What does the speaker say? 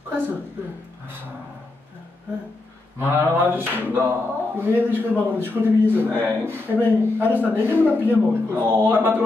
Cosa? Ma non ci scordare. Mi viene scordato, ma come ti scordi pigliare? E beh, adesso stanno, andiamo a pigliare, scusa. No, ma tu.